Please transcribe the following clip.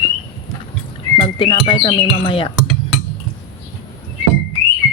Magtinapay kami mamaya.